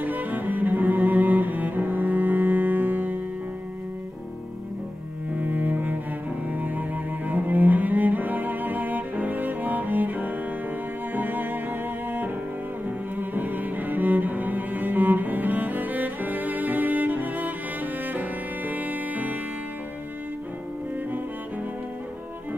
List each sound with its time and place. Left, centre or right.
0.0 s cello: right
5.3 s cello: right
11.1 s music: right
13.1 s cello: right
18.7 s music: right